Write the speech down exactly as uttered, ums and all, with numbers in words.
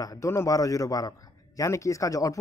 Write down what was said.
दोनों बारह जीरो बारह का, यानी कि इसका जो आउटपुट।